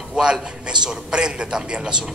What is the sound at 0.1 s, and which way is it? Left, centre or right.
A man's voice, centre.